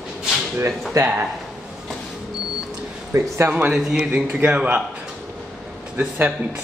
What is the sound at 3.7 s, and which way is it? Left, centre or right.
Speech, centre.